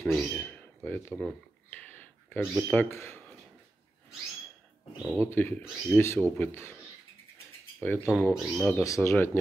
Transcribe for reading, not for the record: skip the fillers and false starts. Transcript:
Поэтому как бы так, вот и весь опыт. Поэтому надо сажать.